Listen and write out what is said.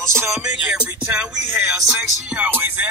Stomach every time we have sex, she always.